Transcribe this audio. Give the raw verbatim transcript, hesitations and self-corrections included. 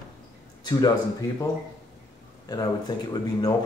Two dozen people, and I would think it would be no